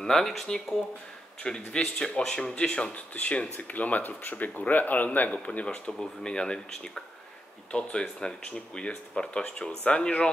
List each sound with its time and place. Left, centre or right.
0.0 s speech: centre
1.4 s speech: centre
5.7 s speech: centre